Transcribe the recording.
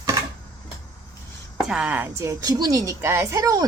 자, 이제 기분이니까 새로운.